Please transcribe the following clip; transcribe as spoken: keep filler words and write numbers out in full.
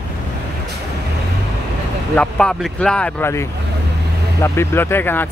La Public Library, la biblioteca nazionale.